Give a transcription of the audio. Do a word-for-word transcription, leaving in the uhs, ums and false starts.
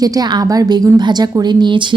কেটে আবার বেগুন ভাজা করে নিয়েছি।